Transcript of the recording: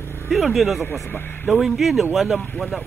Hilo ndio inaweza kuwa sababu. Na wengine wana